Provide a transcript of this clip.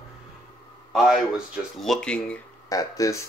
I was just looking at this.